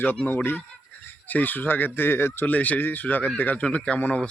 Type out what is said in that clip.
যত্ন করি। সেই শসা খেতে চলে এসেছি, শসা ক্ষেত দেখার জন্য কেমন অবস্থা।